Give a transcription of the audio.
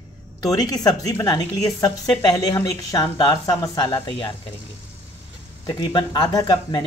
तोरी की सब्ज़ी बनाने के लिए सबसे पहले हम एक शानदार सा मसाला तैयार करेंगे। तकरीबन आधा कप मैंने।